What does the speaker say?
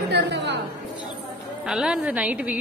நல்லா இருந்தது நைட்டு.